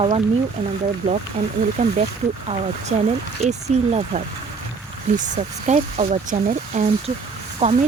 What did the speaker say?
Our new another blog and welcome back to our channel AC Lover. Please subscribe our channel and comment.